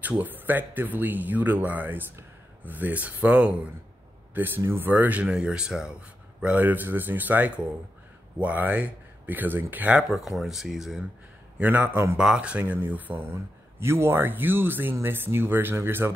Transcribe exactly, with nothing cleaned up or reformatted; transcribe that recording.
To effectively utilize this phone, this new version of yourself relative to this new cycle. Why? Because in Capricorn season, you're not unboxing a new phone. You are using this new version of yourself.